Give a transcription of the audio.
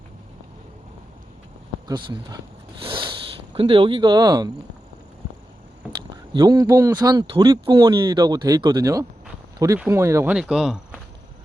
그렇습니다. 근데 여기가 용봉산 도립공원이라고 돼 있거든요. 도립공원이라고 하니까.